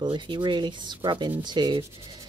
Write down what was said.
If you really scrub into